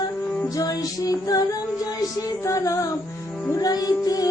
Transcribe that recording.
Joy Sitaram, Joy Sitaram, ঘুরাইতে।